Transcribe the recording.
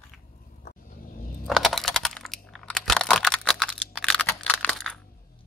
(no speech)